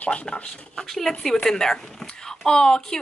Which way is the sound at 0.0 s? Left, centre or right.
Left.